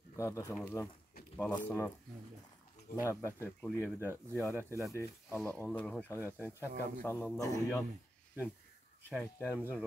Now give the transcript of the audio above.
Qardaşımızın balasını Məhəbbəti Quliyevi də ziyarət elədi. Allah onun ruhunu şad eləsin. Kənd qəbristanlığında uyuyan bütün şəhidlərimizin.